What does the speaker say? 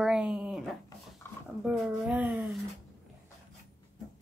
Brain. Brain.